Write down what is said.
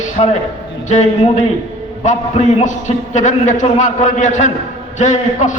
সালে যেই মোদি বাবরি মসজিদকে ভেঙে চুরমার করে দিয়েছেন, যেই।